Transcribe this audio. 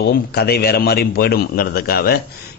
கதை வேற மாதிரியும் போயிடுங்கிறதுக்காக.